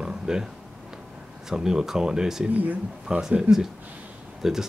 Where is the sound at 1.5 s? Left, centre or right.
Centre.